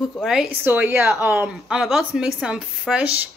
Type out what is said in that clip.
Right, so yeah, I'm about to make some fresh.